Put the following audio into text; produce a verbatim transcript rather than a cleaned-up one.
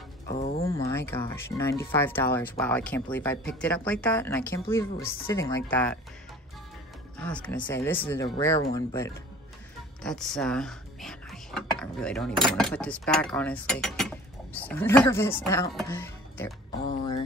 Oh my gosh, ninety-five dollars. Wow, I can't believe I picked it up like that, and I can't believe it was sitting like that. I was gonna say, this is a rare one, but that's, uh, man, I, I really don't even wanna put this back, honestly. I'm so nervous now. They all are.